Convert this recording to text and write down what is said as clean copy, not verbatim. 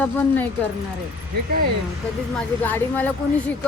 पण नाही करणार आहे. हे काय? कधीच माझी गाडी मला कोणी शिकव.